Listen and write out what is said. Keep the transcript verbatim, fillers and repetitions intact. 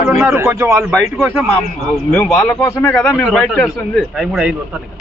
ఉన్నారు కొంచెం వాళ్ళు బయటకు వస్తే మా మేము వాళ్ళ కోసమే కదా మేము బయట చేస్తుంది. టైం కూడా అయింది, వస్తాను.